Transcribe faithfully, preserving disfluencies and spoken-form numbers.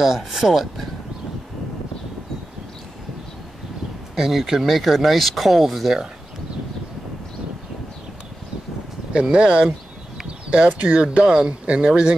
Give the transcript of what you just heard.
A fillet, and you can make a nice cove there. And then after you're done and everything